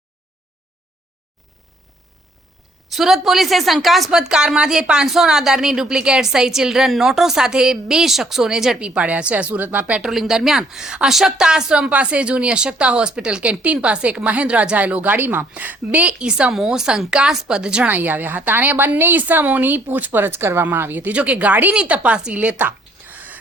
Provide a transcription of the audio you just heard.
સુરત પોલીસે શંકાસ્પદ કારમાંથી 500ના દરની ડુપ્લિકેટ સહી ચિલ્ડ્રન નોટો સાથે બે શખ્સોને ઝડપી પાડ્યા છે. સુરતમાં પેટ્રોલિંગ દરમિયાન અશક્તા આશ્રમ પાસે જૂની અશક્તા હોસ્પિટલ કેન્ટીન પાસે એક મહેન્દ્રા જાયલો ગાડીમાં બે ઈસમો શંકાસ્પદ જણાઈ આવ્યા હતા અને બંને ઈસમોની પૂછપરછ કરવામાં આવી હતી. જોકે ગાડીની તપાસી લેતા